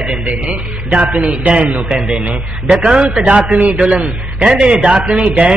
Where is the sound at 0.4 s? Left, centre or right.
Centre.